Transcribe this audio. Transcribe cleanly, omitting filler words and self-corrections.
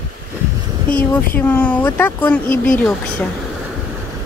И, в общем, вот так он и берегся.